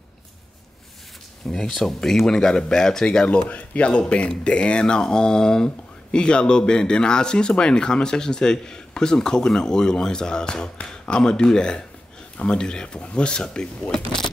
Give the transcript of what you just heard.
Yeah, he's so big. He went and got a bath today. He got a little bandana on. He got a little bandana. I seen somebody in the comment section say, put some coconut oil on his eyes. So I'm going to do that. I'm going to do that for him. What's up, big boy?